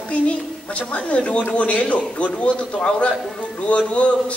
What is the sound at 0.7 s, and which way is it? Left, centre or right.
A man's voice, left.